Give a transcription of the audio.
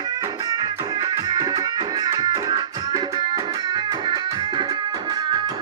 (no speech)